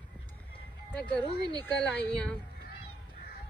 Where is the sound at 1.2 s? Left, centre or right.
Centre.